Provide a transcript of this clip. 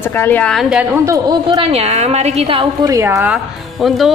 Sekalian, dan untuk ukurannya mari kita ukur ya. Untuk